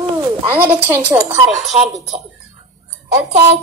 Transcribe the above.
Ooh, I'm gonna turn to a cotton candy cake. Okay.